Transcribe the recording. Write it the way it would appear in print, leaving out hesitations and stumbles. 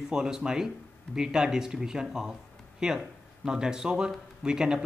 Follows my beta distribution of here. Now that's over. We can apply.